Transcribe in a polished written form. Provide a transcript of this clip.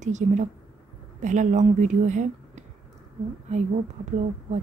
ये मेरा पहला लॉन्ग वीडियो है। I hope आप लोगों को।